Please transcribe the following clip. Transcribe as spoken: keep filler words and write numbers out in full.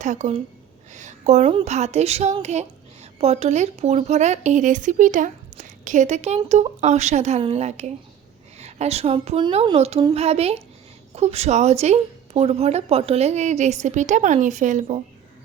থাকুন। গরম ভাতের সঙ্গে পটলের পুর ভরার এই রেসিপিটা খেতে কিন্তু অসাধারণ লাগে, আর সম্পূর্ণ নতুনভাবে খুব সহজেই পুর ভরা পটলের এই রেসিপিটা বানিয়ে ফেলবো।